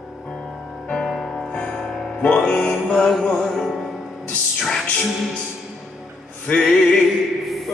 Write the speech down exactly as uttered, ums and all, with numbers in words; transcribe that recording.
One by one, distractions fade.